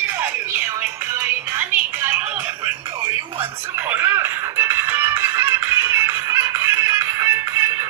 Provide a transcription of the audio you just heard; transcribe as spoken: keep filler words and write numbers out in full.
గారు. ఏమండోయ్ నాని గారు. చెప్పండోయ్ once more.